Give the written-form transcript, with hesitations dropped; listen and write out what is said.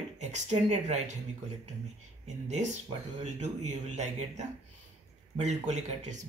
Extended right hemicolectomy. In this, what we will do, you will ligate the middle colic at its